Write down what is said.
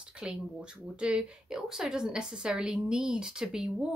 Clean water will do. It also doesn't necessarily need to be warm.